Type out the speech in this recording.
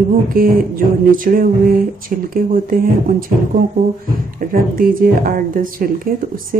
नींबू के जो निचड़े हुए छिलके होते हैं उन छिलकों को रख दीजिए, 8-10 छिलके, तो उससे।